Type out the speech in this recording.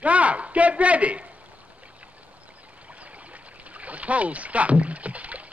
Now, get ready. The pole's stuck.